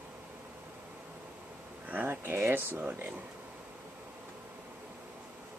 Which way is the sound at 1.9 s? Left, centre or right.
Right.